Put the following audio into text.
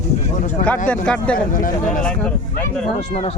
কাট দেন, কাট দেন।